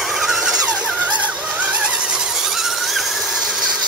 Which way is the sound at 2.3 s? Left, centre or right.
Centre.